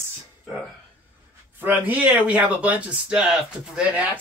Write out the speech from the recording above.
From here, we have a bunch of stuff to prevent